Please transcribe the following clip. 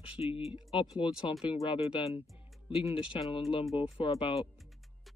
Actually upload something rather than leaving this channel in limbo for about